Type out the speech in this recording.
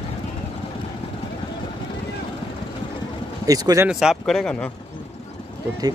इसको जो है ना साफ करेगा ना तो ठीक।